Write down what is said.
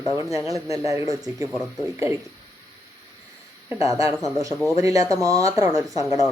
അതുകൊണ്ട് ഞങ്ങൾ ഇന്ന് എല്ലാവരും കൂടെ ഉച്ചയ്ക്ക് പുറത്ത് പോയി കഴിക്കും കേട്ടോ. അതാണ് സന്തോഷം. ബോബനില്ലാത്ത മാത്രമാണ് ഒരു സങ്കടം.